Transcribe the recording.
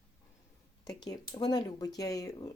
Такі, вона любить, я їй.